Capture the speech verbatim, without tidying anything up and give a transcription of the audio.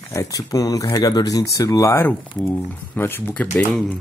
É tipo um carregadorzinho de celular, o, o notebook é bem